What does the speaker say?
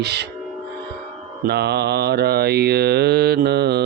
Narayan.